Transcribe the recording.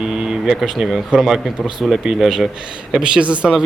jakoś, nie wiem, chromak mi po prostu lepiej leży. Jakbyście